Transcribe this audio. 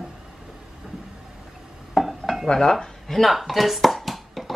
Voilà، هنا درست.